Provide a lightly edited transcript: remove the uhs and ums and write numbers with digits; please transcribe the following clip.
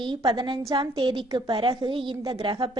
15ஆம் தேதிக்கு பிறகு இந்த கிரக